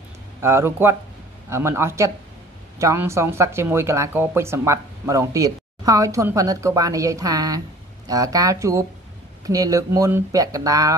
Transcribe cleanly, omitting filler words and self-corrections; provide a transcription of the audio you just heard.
រូបគាត់មិនអស់ចិត្តចង់សងសឹកជាមួយកីឡាករពេជ្រសម្បត្តិម្ដងទៀត។ ហើយធុនផានិតក៏បាននិយាយថា កាលជួបគ្នាលើកមុនពាក់កណ្ដាល។